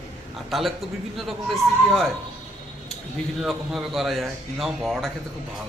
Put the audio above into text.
আর তালের তো বিভিন্ন রকম রেসিপি হয়, বিভিন্ন রকমভাবে করা যায়, কিন্তু আমার বড়াটা খেতে খুব ভালো।